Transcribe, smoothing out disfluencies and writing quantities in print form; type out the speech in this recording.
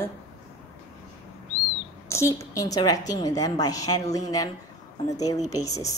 Keep interacting with them by handling them on a daily basis.